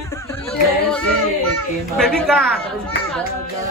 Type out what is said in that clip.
Baby का।